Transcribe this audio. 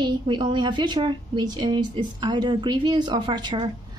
We only have future, which is either Grievous or Fracture.